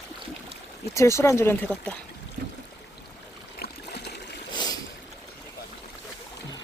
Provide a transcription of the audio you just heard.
이틀 술안주는 되겠다.